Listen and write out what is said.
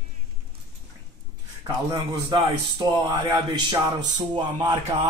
Calangos da história deixaram sua marca.